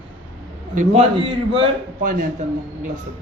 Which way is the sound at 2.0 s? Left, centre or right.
Right.